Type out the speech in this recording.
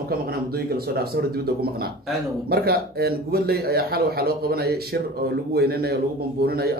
Ka maqnaa muddooyinka lasoo dhaaf, safar dibadda ku maqnaa. Marka Gubadley ayaa xal waxaa loo qabanayay shir oo lagu weyneynayo, lagu bambuuninayo.